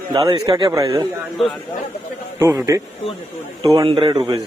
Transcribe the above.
दादा, इसका क्या प्राइस है? 250, ₹200.